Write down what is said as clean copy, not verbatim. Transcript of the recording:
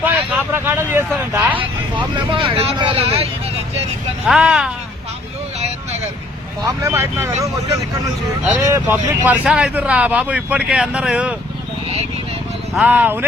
కాపరా కాడలు చేస్తారంట. అరే పబ్లిక్ పరిశాన్ అవుతుర్రా బాబు ఇప్పటికే అందరూ.